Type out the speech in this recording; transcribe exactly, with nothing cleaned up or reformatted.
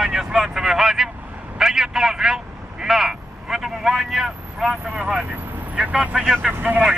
Сланцевих газів дає дозвіл на видобування сланцевих газів. Яка це є технологія?